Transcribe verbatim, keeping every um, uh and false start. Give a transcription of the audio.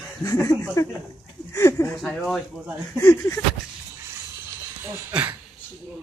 Bosai oi, bosai.